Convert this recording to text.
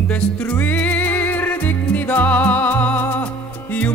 Destruir dignidad y